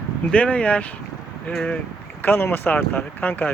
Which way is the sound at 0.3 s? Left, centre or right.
Left.